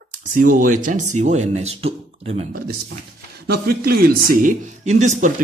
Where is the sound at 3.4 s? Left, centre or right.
Right.